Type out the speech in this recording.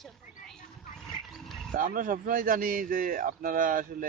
তা আমরা সবসময় জানি যে আপনারা আসলে।